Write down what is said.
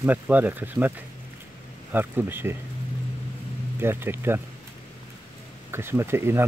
Kısmet var ya, kısmet farklı bir şey. Gerçekten kısmete inan.